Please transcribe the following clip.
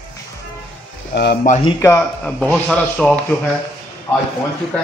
माही का बहुत सारा स्टॉक जो है आज पहुंच चुका है।